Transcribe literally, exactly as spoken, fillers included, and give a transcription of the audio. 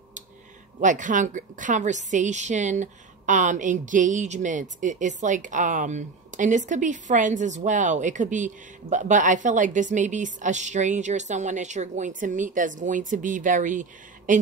like con- conversation, um, engagement. It, it's like, um, and this could be friends as well. It could be, but, but I feel like this may be a stranger, someone that you're going to meet that's going to be very